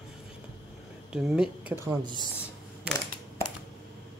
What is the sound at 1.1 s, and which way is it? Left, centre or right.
Speech, centre.